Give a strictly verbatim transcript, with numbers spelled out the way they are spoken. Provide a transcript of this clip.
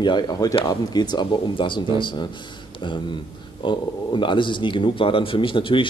Ja, heute Abend geht's aber um das und das. Ja. Ähm, und Alles ist nie genug war dann für mich natürlich